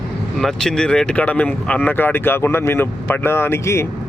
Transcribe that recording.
నచ్చింది రేటు కాడ మేము అన్న కాడికి కాకుండా నేను పడ్డానికి.